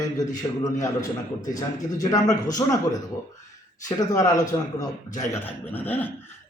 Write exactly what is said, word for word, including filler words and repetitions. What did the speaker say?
যদি সেগুলো নিয়ে আলোচনা করতে চান, কিন্তু যেটা আমরা ঘোষণা করে দেবো সেটা তো আর আলোচনার কোনো জায়গা থাকবে না, তাই না?